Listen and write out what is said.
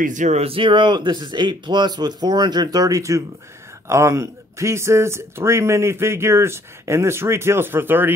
This is 8 plus with 432 pieces, 3 minifigures, and this retails for 30.